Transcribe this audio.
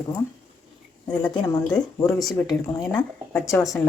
இது எல்லாத்தையும் நம்ம வந்து ஒரு விசில் விட்டு எடுக்கணும். ஏன்னா பச்சை வாசனை.